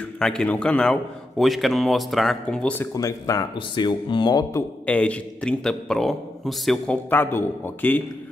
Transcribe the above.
Aqui no canal. Hoje quero mostrar como você conectar o seu Moto Edge 30 Pro no seu computador, ok?